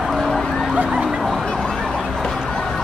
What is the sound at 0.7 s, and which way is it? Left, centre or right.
Vehicle, centre.